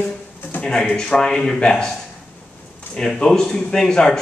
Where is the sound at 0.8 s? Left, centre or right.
Centre.